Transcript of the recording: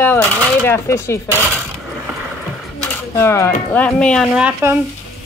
And we eat our fishy first. All right, let me unwrap them.